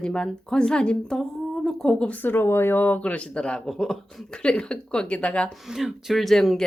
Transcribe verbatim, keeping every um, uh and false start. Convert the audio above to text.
권사님 너무 고급스러워요 그러시더라고. 그래갖고 거기다가 줄쟁개.